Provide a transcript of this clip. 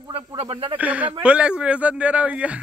पूरा बंदा ना camera में। फुल एक्सप्रेशन दे रहा भैया।